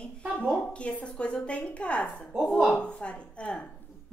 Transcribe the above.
Tá bom. Que essas coisas eu tenho em casa. Ô, vó. Ovo, farinha. Ah.